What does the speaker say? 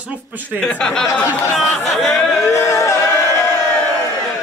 Luft besteht.